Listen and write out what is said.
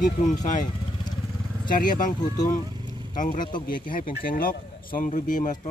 Krungsai chari abangphu atum Kangbura Tokbi akehai pen chenglok, Sonrubi Master.